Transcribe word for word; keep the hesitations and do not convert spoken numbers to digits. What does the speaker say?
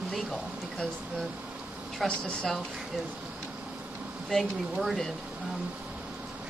Legal, because the trust itself is vaguely worded. Um,